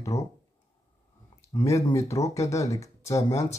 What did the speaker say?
مترو، 100 مترو كذلك الثمن.